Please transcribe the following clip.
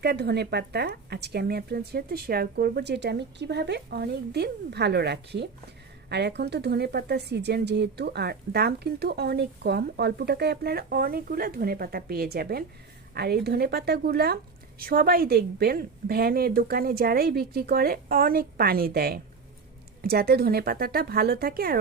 ধনে পাতা আজকে আমি আপনাদের সাথে শেয়ার করব, যেটা আমি কিভাবে অনেক দিন ভালো রাখি। আর এখন তো ধনে পাতা সিজন যেহেতু, আর দাম কিন্তু অনেক কম, অল্প টাকায় আপনারা অনেকগুলা ধনে পাতা পেয়ে যাবেন। আর এই ধনে পাতাগুলা সবাই দেখবেন ভ্যানে দোকানে যারাই বিক্রি করে অনেক পানি দেয়, যাতে ধনে পাতাটা ভালো থাকে আর।